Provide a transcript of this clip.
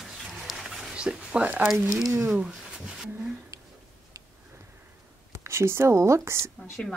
She's like, what are you? She still looks.